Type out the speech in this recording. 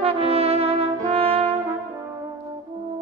(no speech)